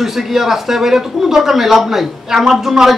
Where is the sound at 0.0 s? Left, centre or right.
Centre.